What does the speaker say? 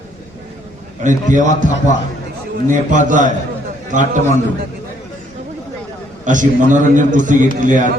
आणि देवा थापा नेपाळचा आहे, काठमांडू. अशी मनोरंजन कुस्ती घेतलेली आहे.